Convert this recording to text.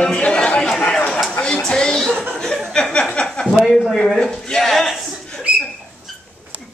Players, are you ready? Yes!